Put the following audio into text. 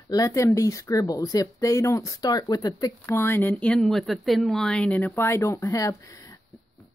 Let them be scribbles. If they don't start with a thick line and end with a thin line, and if I don't have